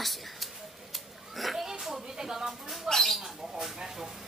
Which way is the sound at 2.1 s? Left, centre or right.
Centre.